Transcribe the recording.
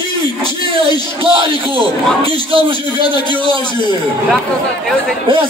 Que dia histórico que estamos vivendo aqui hoje! Graças a Deus.